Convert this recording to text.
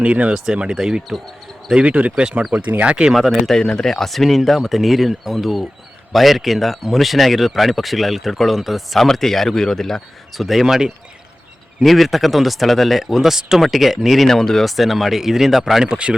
ನೀರಿನ ವ್ಯವಸ್ಥೆ ಮಾಡಿ. ದಯವಿಟ್ಟು ದಯವಿಟ್ಟು ರಿಕ್ವೆಸ್ಟ್ ಮಾಡ್ಕೊಳ್ತೀನಿ. ಯಾಕೆ ಈ ಮಾತನ್ನು ಹೇಳ್ತಾ ಇದ್ದೀನಿ ಅಂದರೆ, ಹಸಿವಿನಿಂದ ಮತ್ತು ನೀರಿನ ಒಂದು ಬಾಯಾರಿಕೆಯಿಂದ ಮನುಷ್ಯನೇ ಆಗಿರೋ ಪ್ರಾಣಿ ಪಕ್ಷಿಗಳಾಗಲಿ ತಡ್ಕೊಳ್ಳುವಂಥ ಸಾಮರ್ಥ್ಯ ಯಾರಿಗೂ ಇರೋದಿಲ್ಲ. ಸೊ ದಯಮಾಡಿ ನೀವಿರ್ತಕ್ಕಂಥ ಒಂದು ಸ್ಥಳದಲ್ಲೇ ಒಂದಷ್ಟು ಮಟ್ಟಿಗೆ ನೀರಿನ ಒಂದು ವ್ಯವಸ್ಥೆಯನ್ನು ಮಾಡಿ. ಇದರಿಂದ ಪ್ರಾಣಿ ಪಕ್ಷಿಗಳು.